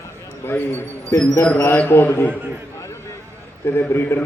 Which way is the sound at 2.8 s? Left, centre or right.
Left.